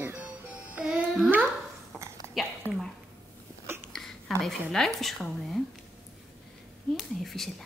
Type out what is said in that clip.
Ja, doe maar. Gaan we even jouw luier verschonen, hè? Ja, je vieze.